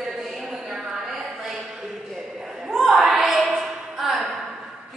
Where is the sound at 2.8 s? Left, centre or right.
Centre.